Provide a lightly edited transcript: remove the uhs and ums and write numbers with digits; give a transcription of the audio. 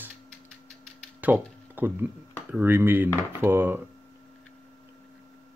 Top could remain for.